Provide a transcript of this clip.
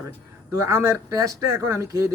তো আমের টেস্টটা এখন আমি খেয়ে।